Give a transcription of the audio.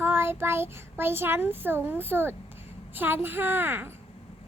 อยไปชั้นสูงสุด ชั้น 5